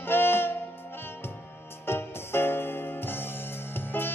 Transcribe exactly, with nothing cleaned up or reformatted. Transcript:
(no speech)